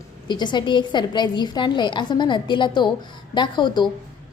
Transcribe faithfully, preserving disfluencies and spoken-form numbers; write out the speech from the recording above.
तिच्यासाठी एक surprise gift आणलं आहे, असं म्हणत तिला तो दाखवतो.